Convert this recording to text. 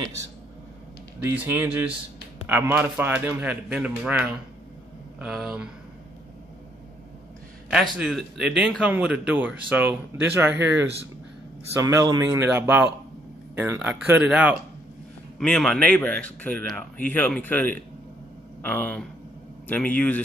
These hinges, I modified them, had to bend them around. Actually, it didn't come with a door. So this right here is some melamine that I bought, and I cut it out. Me and my neighbor actually cut it out. He helped me cut it. Let me use it.